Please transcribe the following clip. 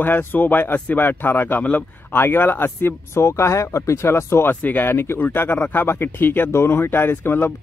है 100 bye 80 bye 18 का, मतलब आगे वाला 80 100 का है और पीछे वाला 100 80 का है, यानी कि उल्टा कर रखा है। बाकी ठीक है, दोनों ही टायर इसके मतलब।